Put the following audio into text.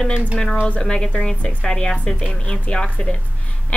Vitamins, minerals, omega-3 and 6 fatty acids, and antioxidants.